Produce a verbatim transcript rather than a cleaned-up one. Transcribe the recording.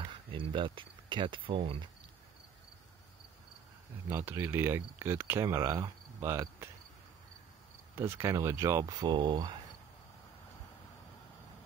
In that cat phone. Not really a good camera, but that's kind of a job for.